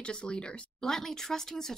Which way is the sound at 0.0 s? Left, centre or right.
Left.